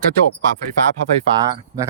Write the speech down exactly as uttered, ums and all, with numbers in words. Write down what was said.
กระจกปรับไฟฟ้าพับไฟฟ้านะ